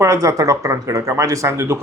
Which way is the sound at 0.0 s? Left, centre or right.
Right.